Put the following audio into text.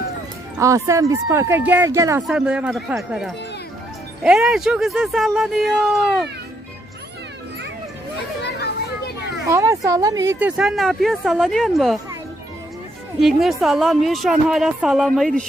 Ahsen biz parka gel gel, Ahsen doyamadı parklara. Eren çok hızlı sallanıyor. Ama sallamıyor. İlknur sen ne yapıyorsun? Sallanıyor mu? İlknur sallanmıyor. Şu an hala sallanmayı düşünüyor.